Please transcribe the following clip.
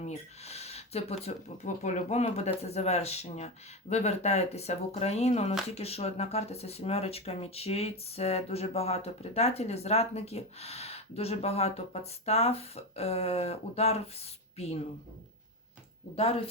Мир. Це по-любому буде це завершення. Ви вертаєтеся в Україну, але тільки що одна карта — це сімерочка мечей, це дуже багато предателів, зрадників, дуже багато подстав, удар в спину. Удари в